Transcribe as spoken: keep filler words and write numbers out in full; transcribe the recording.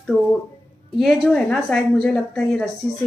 तो ये जो है ना, शायद मुझे लगता है ये रस्सी से।